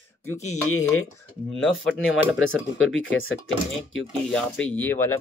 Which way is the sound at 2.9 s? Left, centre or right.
Left.